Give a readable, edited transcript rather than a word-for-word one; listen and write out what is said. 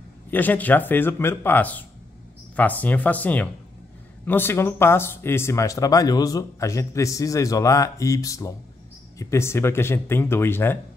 E a gente já fez o primeiro passo. Facinho, facinho. No segundo passo, esse mais trabalhoso, a gente precisa isolar y. E perceba que a gente tem dois, né?